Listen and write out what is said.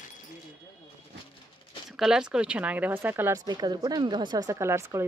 So ಕಲರ್ಸ್ಗಳು ಚೆನ್ನಾಗಿದೆ. ಹೊಸ colours ಬೇಕಾದರೂ ಕೂಡ ನಿಮಗೆ ಹೊಸ ಹೊಸ ಕಲರ್ಸ್ಗಳು.